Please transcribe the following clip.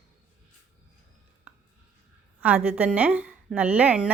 ആദ്യം തന്നെ നല്ല എണ്ണ.